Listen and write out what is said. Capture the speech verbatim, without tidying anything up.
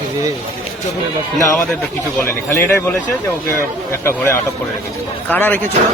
না, আমাদের তো কিছু বলেনি, খালি এটাই বলেছে যে ওকে একটা ঘরে আটক করে রেখেছে। কারা রেখেছিল?